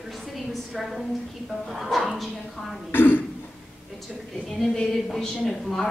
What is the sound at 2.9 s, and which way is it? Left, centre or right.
Speech, left.